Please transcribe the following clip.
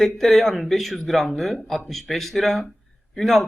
Tek tereyağının 500 gramlığı 65 lira. Ünal.